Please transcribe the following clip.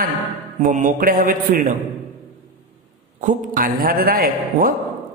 व मोकळ्या हवेत फिरणं खूप आल्हाददायक व.